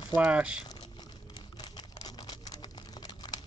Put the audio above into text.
Flash.